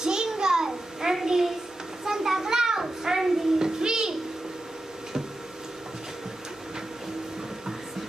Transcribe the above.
Jingle. Andes. Santa Claus. Andes. Tree.